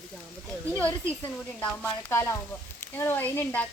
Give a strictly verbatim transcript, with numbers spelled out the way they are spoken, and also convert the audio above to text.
ഇനി ഒരു സീസൺ കൂടി ഉണ്ടാവും, മഴക്കാലം ആവുമ്പോൾ ഞങ്ങൾ വൈൻ ഉണ്ടാക്കും.